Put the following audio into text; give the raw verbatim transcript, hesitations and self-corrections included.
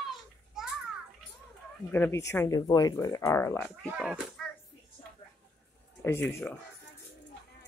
I'm gonna be trying to avoid where there are a lot of people, as usual.